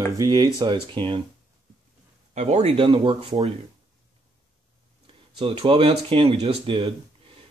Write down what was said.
A V8 size can, I've already done the work for you. So the 12-ounce can we just did.